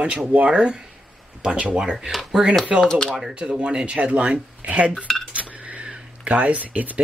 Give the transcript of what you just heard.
Bunch of water. We're going to fill the water to the 1-inch headline. Head. Guys, it's been